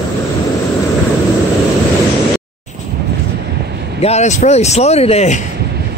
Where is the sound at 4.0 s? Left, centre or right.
Left.